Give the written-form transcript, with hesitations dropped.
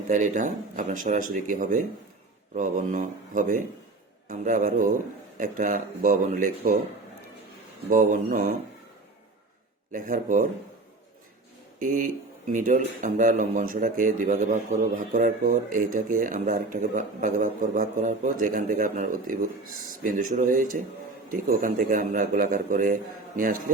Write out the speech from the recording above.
তাহলে এটা আপনার সরাসরি কি হবে? রবর্ণ হবে। আমরা আবারও একটা ববর্ণ লিখব। ববর্ণ লেখার পর এই মিডল আমরা লম্ব অংশটাকে দুই ভাগে ভাগ করবো। ভাগ করার পর এইটাকে আমরা আরেকটাকে ভাগে ভাগ করবো। ভাগ করার পর যেখান থেকে আপনার অতিভুজ বিন্দু শুরু হয়েছে ঠিক ওখান থেকে আমরা গোলাকার করে নিয়ে আসলে।